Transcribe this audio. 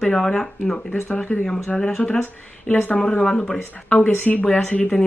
Pero ahora no. Entonces todas las que teníamos eran de las otras y las estamos renovando por esta. Aunque sí voy a seguir teniendo.